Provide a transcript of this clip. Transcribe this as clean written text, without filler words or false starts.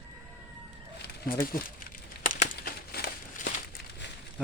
Aray ko.